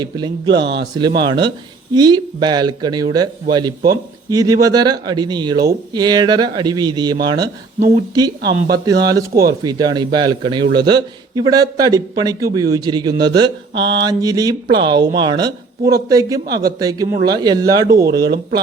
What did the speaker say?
ടൈപ്പിലും ഗ്ലാസ്സിലുമാണ്. ഈ ബാൽക്കണിയുടെ വലിപ്പം 20.5 അടി നീളവും 7.5 അടി വീതിയുമാണ്. 154 സ്ക്വയർ ഫീറ്റാണ് ഈ ബാൽക്കണി ഉള്ളത്. ഇവിടെ തടിപ്പണിക്ക് ഉപയോഗിച്ചിരിക്കുന്നത് ആഞ്ഞിലിയും പ്ലാവുമാണ്. പുറത്തേക്കും അകത്തേക്കുമുള്ള എല്ലാ ഡോറുകളും.